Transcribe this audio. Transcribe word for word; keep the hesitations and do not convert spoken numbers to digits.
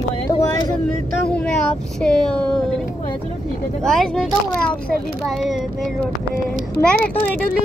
तो गाइस मिलता हूँ मैं आपसे, गाइस मिलता हूँ मैं आपसे अभी बाहर मेन रोड पे। मैं रहता हूँ ए डब्ल्यू।